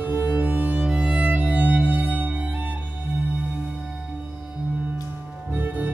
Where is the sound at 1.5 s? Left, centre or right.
Right.